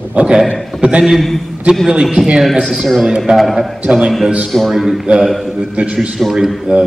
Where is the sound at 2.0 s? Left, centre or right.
Centre.